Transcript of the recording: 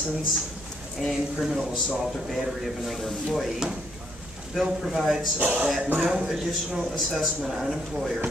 And criminal assault or battery of another employee. The bill provides that no additional assessment on employers.